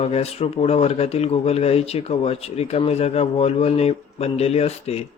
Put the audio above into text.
Gastropoda वर्गातील गोगलगायीचे कवच रिकामी जागा व्हॉल्व्हने बनलेले असते.